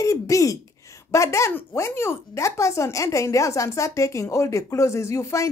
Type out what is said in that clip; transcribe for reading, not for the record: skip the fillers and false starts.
Big. But then when that person enter in the house and start taking all the clothes, you find.